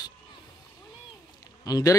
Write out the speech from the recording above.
Ang